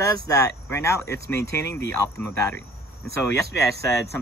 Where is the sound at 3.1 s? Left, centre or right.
Right.